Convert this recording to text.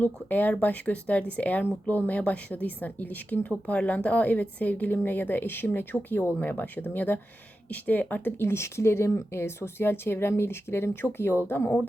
Eğer baş gösterdiyse, eğer mutlu olmaya başladıysan, ilişkin toparlandı. Aa evet, sevgilimle ya da eşimle çok iyi olmaya başladım ya da işte artık ilişkilerim, sosyal çevremle ilişkilerim çok iyi oldu ama orada